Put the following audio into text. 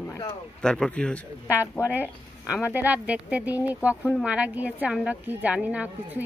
তারপর কি হয়েছে? তারপরে আমাদের আর দেখতে দিইনি, কখন মারা গিয়েছে আমরা কি জানি না, কিছুই।